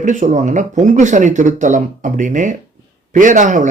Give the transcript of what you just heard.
எப்படி சொல்லுவாங்கன்னா, பொங்கு சனி திருத்தலம் அப்படின்னு பேராக.